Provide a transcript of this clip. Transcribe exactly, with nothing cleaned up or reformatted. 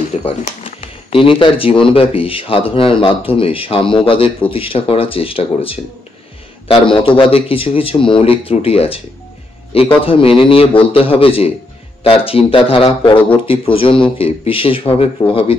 বলতে পারি। তিনি তার জীবনব্যাপী সাধনার মাধ্যমে সাম্যবাদের প্রতিষ্ঠা করার চেষ্টা করেছেন। তার মতবাদে কিছু কিছু মৌলিক ত্রুটি আছে। এ কথা মেনে নিয়ে বলতে হবে যে তার চিন্তাধারা পরবর্তী প্রজন্মকে বিশেষভাবে প্রভাবিত।